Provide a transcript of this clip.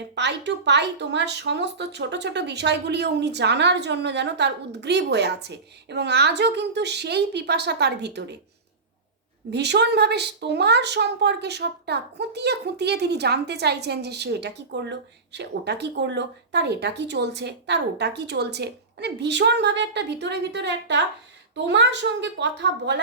পাই two পাই তোমার সমস্ত ছোট ছোট বিষয়গুলিও উনি জানার জন্য যেন তার উদ্গ্রীব হয়ে আছে এবং আজও কিন্তু সেই পিপাসা তার ভিতরে ভীষণভাবে তোমার সম্পর্কে সবটা খুঁটিয়ে খুঁটিয়ে তিনি জানতে চাইছেন যে সে এটা কি করলো, সে ওটা কি করলো, তার এটা কি চলছে, তার ওটা কি চলছে। মানে ভীষণভাবে একটা ভিতরে ভিতরে একটা তোমার সঙ্গে কথা বলা।